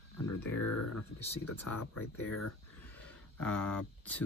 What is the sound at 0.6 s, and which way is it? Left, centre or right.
Speech, left.